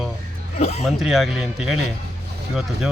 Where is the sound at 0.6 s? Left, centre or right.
Left.